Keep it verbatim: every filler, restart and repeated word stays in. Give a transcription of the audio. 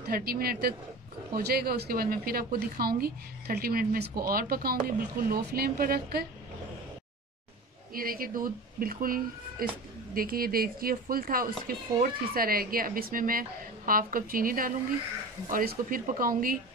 Thirty minute तक हो जाएगा, उसके बाद मैं फिर आपको दिखाऊंगी। थर्टी मिनट में इसको और पकाऊंगी बिल्कुल लो फ्लेम पर रखकर। ये देखिए दूध बिल्कुल इस देखिए ये देखिए फुल था, उसके फोर्थ हिस्सा रह गया। अब इसमें मैं हाफ कप चीनी डालूंगी और इसको फिर पकाऊंगी।